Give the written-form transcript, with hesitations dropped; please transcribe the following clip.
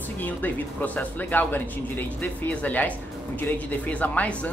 Seguindo o devido processo legal, garantindo direito de defesa, aliás, um direito de defesa mais